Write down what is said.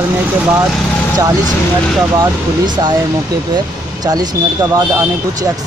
करने के बाद 40 मिनट का बाद पुलिस आए मौके पे। 40 मिनट का बाद आने कुछ।